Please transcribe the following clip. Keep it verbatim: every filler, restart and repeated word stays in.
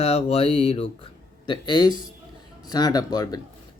গায়রুক। তো এই সানাটা পড়বেন।